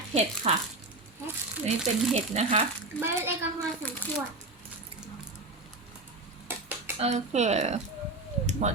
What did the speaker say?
เห็ดค่ะ อันนี้เป็นเห็ดนะคะ ใบแอลกอฮอล์2 ขวด โอเค หมด